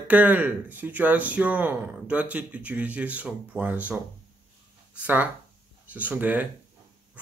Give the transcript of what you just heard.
Quelle situation doit-il utiliser son poison? Ça, ce sont des